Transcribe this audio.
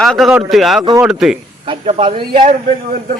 അതൊക്കെ കൊടുത്ത്, അതൊക്കെ കൊടുത്ത്. കച്ച 15,000 റുപ്യക്ക്.